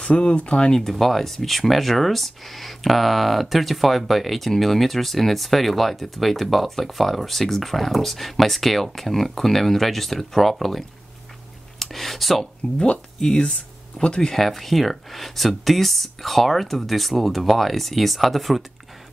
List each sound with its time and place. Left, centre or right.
0.0 s speech: left
0.7 s speech: centre
12.7 s speech: left
14.3 s speech: centre